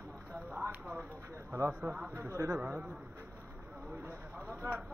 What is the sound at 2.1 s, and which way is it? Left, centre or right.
Speech, right.